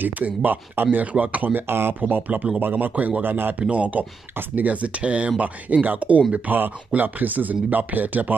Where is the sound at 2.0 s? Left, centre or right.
Right.